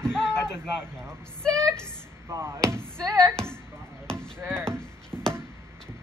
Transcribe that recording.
That does not count. 6. 5. 6. 5. 6.